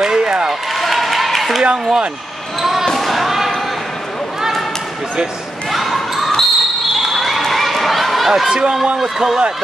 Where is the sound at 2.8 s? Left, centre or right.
Centre.